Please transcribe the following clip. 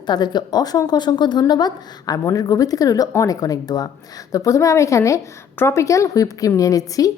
তাদেরকে অসংখ্য অসংখ্য ধন্যবাদ, আর মনের গভীর থেকে রইল অনেক অনেক দোয়া। তো প্রথমে আমি এখানে tropical whip cream নিয়ে নিচ্ছি।